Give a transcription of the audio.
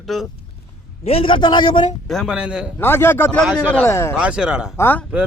నేను కడతా, నాకే పని? ఏం పని అయింది? నాకే గతి లేదు, నేను కట్టాలి. రాశారాడా? ఆ? పేరు.